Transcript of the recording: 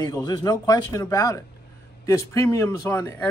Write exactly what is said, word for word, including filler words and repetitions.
Eagles. There's no question about it. There's premiums on